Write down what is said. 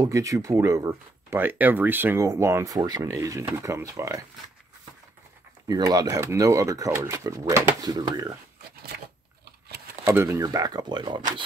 Get you pulled over by every single law enforcement agent who comes by. You're allowed to have no other colors but red to the rear, other than your backup light, obviously.